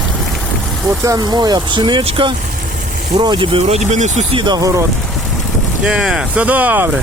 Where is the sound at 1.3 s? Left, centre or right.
Right.